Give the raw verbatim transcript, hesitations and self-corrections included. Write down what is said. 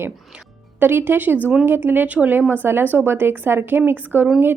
तर इथे शिजवून घेतलेले छोले मसाल्यासोबत एकसारखे मिक्स करून घेत.